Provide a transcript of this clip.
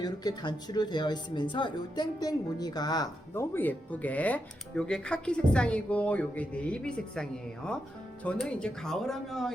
이렇게 단추로 되어 있으면서 요 땡땡 무늬가 너무 예쁘게, 요게 카키 색상이고 요게 네이비 색상이에요. 저는 이제 가을하면